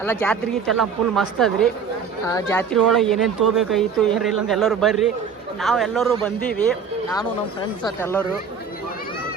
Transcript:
ಎಲ್ಲ ಜಾತ್ರೆ ಗೀತ್ರಿ ಎಲ್ಲ ಫುಲ್ ಮಸ್ತ್ ಅದ್ರಿ. ಜಾತ್ರೆ ಒಳಗೆ ಏನೇನು ತೊಗೋಬೇಕಾಗಿತ್ತು, ಏನ್ರ ಇಲ್ಲ ಅಂದ್ರೆ ಎಲ್ಲರೂ ಬರ್ರಿ. ನಾವು ಎಲ್ಲರೂ ಬಂದೀವಿ, ನಾನು ನಮ್ಮ ಫ್ರೆಂಡ್ಸ್ ಆತ ಎಲ್ಲರೂ.